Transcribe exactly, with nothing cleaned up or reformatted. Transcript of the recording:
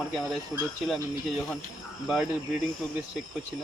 আমার ক্যামেরায় শ্যুট হচ্ছিলো, আমি নিচে যখন বার্ডের breeding progress check করছিলাম।